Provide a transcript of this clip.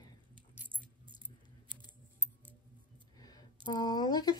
Oh, look at